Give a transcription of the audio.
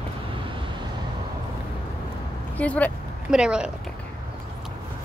Here's what I really look like.